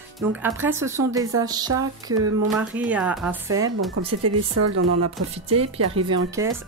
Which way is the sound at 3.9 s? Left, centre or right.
Right.